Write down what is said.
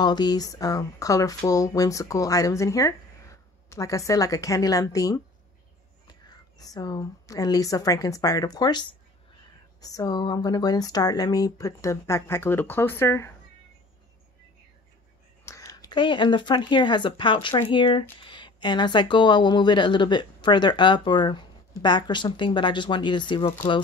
All these colorful, whimsical items in here. Like I said, like a Candyland theme. So, and Lisa Frank inspired, of course. So I'm going to go ahead and start. Let me put the backpack a little closer. Okay, and the front here has a pouch right here. And as I go, I will move it a little bit further up or back or something, but I just want you to see real close.